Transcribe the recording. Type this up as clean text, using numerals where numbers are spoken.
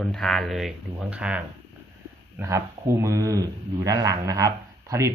นทานเลยดูข้างๆนะครับ คู่มืออยู่ด้านหลังนะครับ ผลิต